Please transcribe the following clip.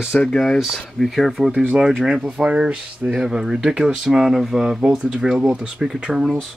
I said, guys, be careful with these larger amplifiers. They have a ridiculous amount of voltage available at the speaker terminals.